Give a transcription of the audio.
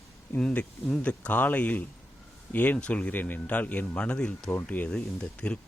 இந்த காலையில் ஏன் சொல்கிறேன் என்றால், என் மனதில் தோன்றியது இந்த.